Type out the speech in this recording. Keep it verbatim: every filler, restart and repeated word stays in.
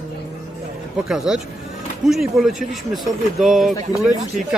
pokazać. Później polecieliśmy sobie do Królewskiej.